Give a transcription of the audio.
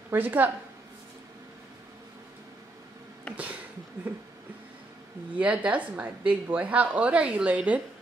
Where's your cup? Yeah, that's my big boy. How old are you, Layden?